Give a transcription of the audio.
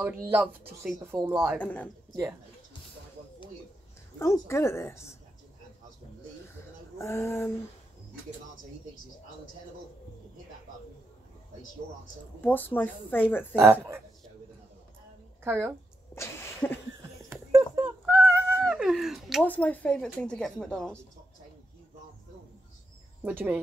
I would love to see perform live. Eminem. Yeah. I'm good at this. What's my favourite thing to... Carry on. What's my favourite thing to get from McDonald's? What do you mean?